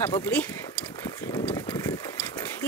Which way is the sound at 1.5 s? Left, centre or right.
Centre.